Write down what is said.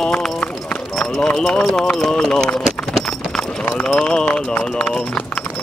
La la la la la la la la la la.